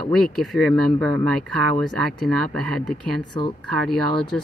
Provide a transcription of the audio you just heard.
Week, if you remember, my car was acting up. I had to cancel cardiologist.